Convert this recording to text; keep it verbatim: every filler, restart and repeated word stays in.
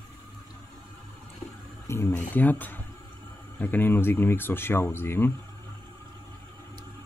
Imediat. Dacă nici nu zic nimic, să o și auzim.